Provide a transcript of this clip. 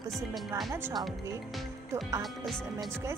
उसे बनवाना चाहोगे तो आप उस इमेज का।